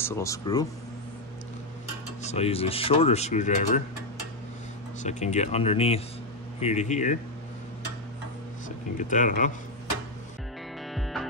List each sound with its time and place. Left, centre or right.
0.0 s speech: centre
2.2 s speech: centre
5.0 s speech: centre
8.6 s speech: left
10.9 s music: centre